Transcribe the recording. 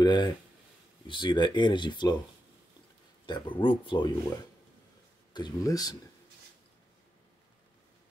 That, you see that energy flow, that Baruch flow your way, because you listening.